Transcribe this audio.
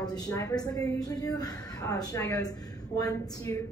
I'll do Shinai first like I usually do. Shinai goes 1, 2,